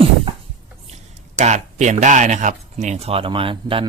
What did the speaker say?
การ์ดเปลี่ยนได้นะครับเนี่ยถอดออกมาด้าน